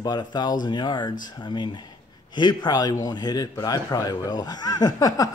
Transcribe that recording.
About 1,000 yards. I mean, he probably won't hit it, but I probably will.